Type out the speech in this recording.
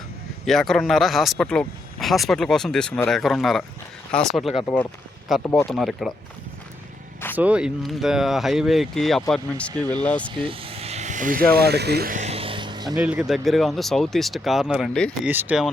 ఎకరున్నర hospital కోసం తీసుకున్నారు. ఎకరున్నర hospital కట్టబోతున్నారు ఇక్కడ. సో ఇంత హైవేకి, అపార్ట్మెంట్స్కి, విల్లాస్కి, విజయవాడకి అన్నిటికి దగ్గరగా ఉంది. South east corner అండి. ఈస్ట్ ఏమో.